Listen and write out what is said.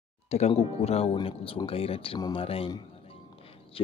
Takangokurawo nekudzungaira tiri mumaraini.